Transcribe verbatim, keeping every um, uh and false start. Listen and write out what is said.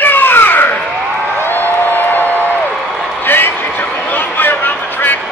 James, you took a long way around the track.